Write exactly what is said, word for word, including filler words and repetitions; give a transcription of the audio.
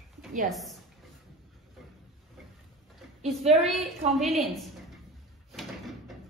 Yes. It's very convenient.